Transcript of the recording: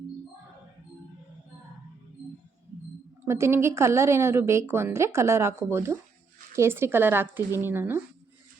ಮತ್ತು ನಿಮಗೆ ಕಲರ್ ಏನಾದರೂ ಬೇಕು ಅಂದರೆ ಕಲರ್ ಹಾಕೋಬೋದು. ಕೇಸರಿ ಕಲರ್ ಹಾಕ್ತಿದ್ದೀನಿ ನಾನು.